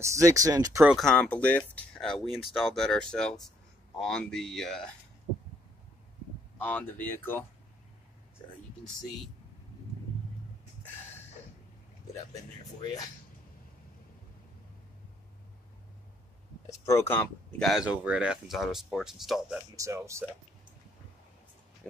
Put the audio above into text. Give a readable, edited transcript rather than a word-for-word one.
6-inch ProComp lift. We installed that ourselves on the vehicle. So you can see, get up in there for you. That's ProComp. The guys over at Athens Auto Sports installed that themselves. So.